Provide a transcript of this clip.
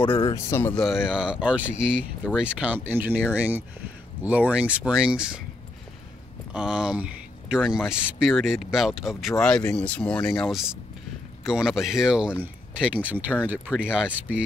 Order some of the RCE, the Race Comp Engineering lowering springs. During my spirited bout of driving this morning, I was going up a hill and taking some turns at pretty high speed.